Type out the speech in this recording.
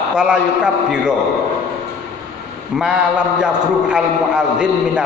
Wala yukabbira malam yafrugh al muadzin.